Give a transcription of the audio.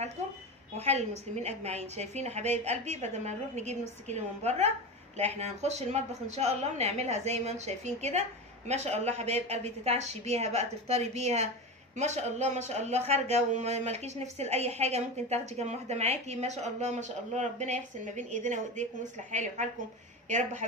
حالكم وحال المسلمين أجمعين. شايفين يا حبايب قلبي، بدل ما نروح نجيب نص كيلو من بره، لا إحنا هنخش المطبخ ان شاء الله ونعملها زي ما أنتم شايفين كده. ما شاء الله حبايب قلبي، تتعشي بيها بقى، تفطري بيها، ما شاء الله ما شاء الله، خارجه وما مالكيش نفس لأي حاجة، ممكن تاخدي كام واحدة معاكي. ما شاء الله ما شاء الله، ربنا يحسن ما بين ايدينا وايديكم ويصلح حالي وحالكم يا رب.